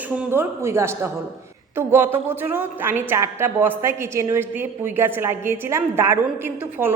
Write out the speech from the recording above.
সুন্দর পুঁই গাছটা হলো। তো গত বছরও আমি 4টা বস্তায় কিচেন ওয়েস্ট দিয়ে পুঁই গাছ লাগিয়েছিলাম, দারুণ কিন্তু ফলন।